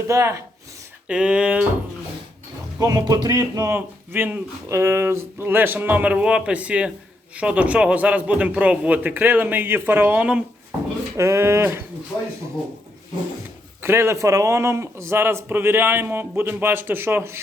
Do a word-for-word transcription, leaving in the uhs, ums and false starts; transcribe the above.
Де, е, кому потрібно, він е, лишимо номер в описі. Що до чого, зараз будемо пробувати. Крили ми її фараоном. Е, крили фараоном. Зараз провіряємо, будемо бачити, що,